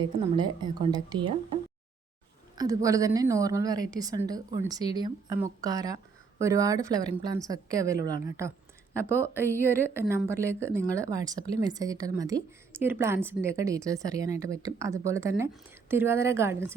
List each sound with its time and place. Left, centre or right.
0.0 s a woman's voice: centre
2.6 s a woman's voice: centre
9.0 s speech: centre
9.6 s a woman's voice: centre